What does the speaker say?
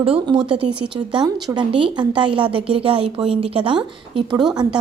ఇప్పుడు మూత తీసి చూద్దాం. చూడండి, అంతా ఇలా దగ్గరగా అయిపోయింది కదా. ఇప్పుడు అంతా.